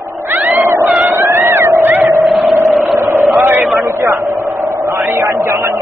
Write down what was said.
Hai manusia, kalian jangan